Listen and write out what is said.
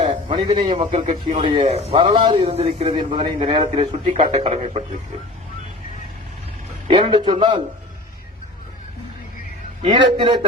மனிதநேய மக்கள் கட்சியினுடைய வரலாறு இருந்திருக்கிறது என்பதனை இந்த நேரத்திலே சுட்டிக்காட்ட கடமைப்பட்டிருக்கிறேன். ஏனென்று சொன்னால், ஈழத்திலே.